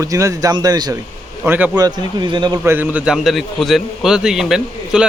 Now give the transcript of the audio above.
Original Jamdani sari. অনেক কাপড় আছেন একটু রিজনেবল প্রাইসের মধ্যে জামদানি খোঁজেন, কোথা থেকে কিনবেন চলে।